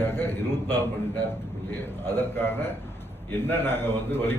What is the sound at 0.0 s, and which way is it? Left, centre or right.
A man's voice, left.